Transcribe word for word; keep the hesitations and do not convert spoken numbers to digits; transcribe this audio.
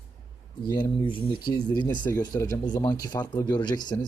Yeğenimin yüzündeki izleri yine size göstereceğim. O zamanki farklı göreceksiniz.